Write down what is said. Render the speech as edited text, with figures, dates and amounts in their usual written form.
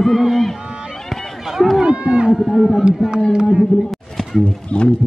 Saudara. Salah sekali tadi sayang masih belum. Kembali.